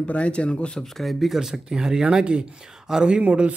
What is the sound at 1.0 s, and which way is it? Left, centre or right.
Speech, centre.